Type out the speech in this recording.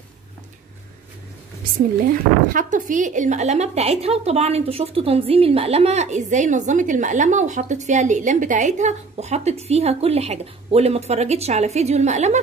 بسم الله. حاطه فيه المقلمه بتاعتها، وطبعا انتوا شفتوا تنظيم المقلمه إزاي نظمت المقلمه وحطت فيها الأقلام بتاعتها وحطت فيها كل حاجة. واللي ما اتفرجتش على فيديو المقلمه.